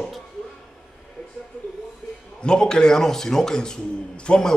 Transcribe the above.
No porque le ganó, sino que en su forma de